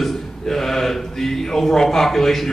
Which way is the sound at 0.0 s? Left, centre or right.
Centre.